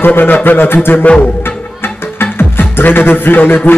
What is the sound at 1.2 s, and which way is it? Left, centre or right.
Music, left.